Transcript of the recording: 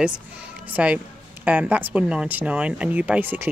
So that's 1.99, and you basically